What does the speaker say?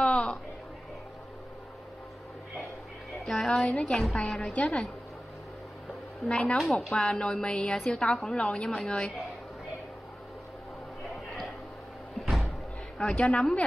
Trời ơi, nó tràn phè rồi, chết rồi. Hôm nay nấu một nồi mì siêu to khổng lồ nha mọi người. Rồi cho nấm với.